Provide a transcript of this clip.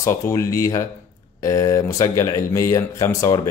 طول ليها مسجل علميا 45.